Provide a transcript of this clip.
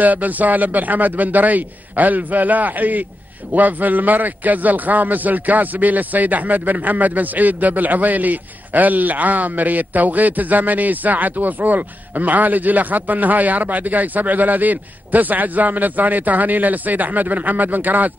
بن سالم بن حمد بن دري الفلاحي. وفي المركز الخامس الكاسبي للسيد أحمد بن محمد بن سعيد بالعضيلي العامري. التوقيت الزمني ساعة وصول معالج إلى خط النهاية 4 دقائق 37 9 أجزاء من الثانية. تهانينا للسيد أحمد بن محمد بن كراس.